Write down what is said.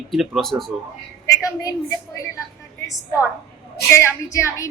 कितें प्रोसेस हो? ताका मेन म्हणजे पयलीं लागता ते स्पॉन, जे आमी.